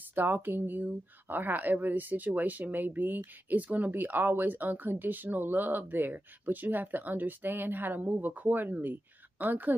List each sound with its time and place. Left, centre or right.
0.1 s speech: right